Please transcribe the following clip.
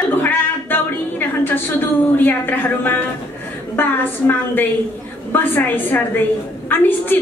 घोडा दौडिरहन्छ सुदूर यात्राहरूमा, बास माग्दै बसाइ सर्दै अनिश्चित।